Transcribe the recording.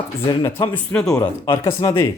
Üzerine, tam üstüne doğru at. Arkasına değil.